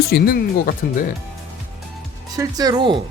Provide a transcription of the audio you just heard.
수 있는 것 같은데 실제로.